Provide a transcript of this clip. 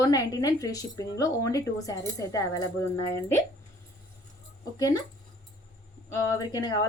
499 free షిప్పింగ్లో only 2 saris అయితే available ఉన్నాయండి. ఓకేనా? ఎవరికైనా కావాలి.